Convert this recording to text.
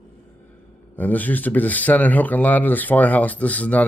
And this used to be the Senate Hook and Ladder. This firehouse, this is not